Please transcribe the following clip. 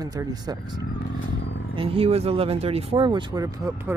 1136. And he was 1134, which would have put